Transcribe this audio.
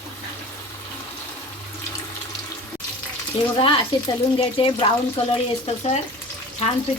हे बघा, असे तळून घ्यायचे, ब्राऊन कलर येत सर छान.